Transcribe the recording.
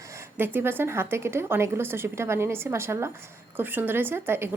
দেখতেই পাচ্ছেন হাতে কেটে অনেকগুলো চষি পিঠা বানিয়ে নিয়েছি, মাশাআল্লাহ খুব সুন্দর হয়েছে। তাই এগুলো।